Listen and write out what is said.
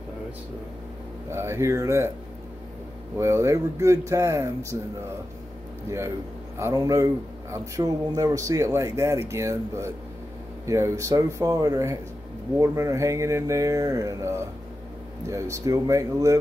So it's I hear that. Well, they were good times, and you know, I don't know. I'm sure we'll never see it like that again. But you know, so far the watermen are hanging in there, and you know, still making a living.